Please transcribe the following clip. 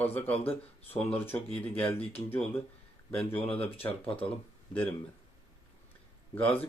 Fazla kaldı. Sonları çok iyiydi. Geldi ikinci oldu. Bence ona da bir çarpı atalım derim ben. Gazi.